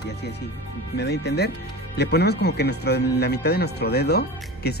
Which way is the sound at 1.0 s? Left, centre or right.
Left.